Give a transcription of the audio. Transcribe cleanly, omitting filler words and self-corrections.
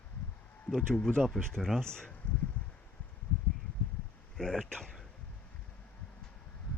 Dociął Budapeszt teraz. Tam.